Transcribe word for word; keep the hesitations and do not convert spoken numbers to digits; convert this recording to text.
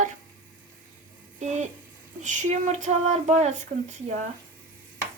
Ee, şu yumurtalar baya sıkıntı ya.